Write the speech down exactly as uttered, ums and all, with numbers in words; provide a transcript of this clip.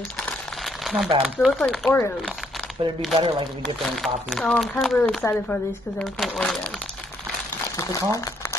Not bad. They look like Oreos. But it'd be better like if you dip it in coffee. Oh, I'm kind of really excited for these because they look like Oreos. What's it called?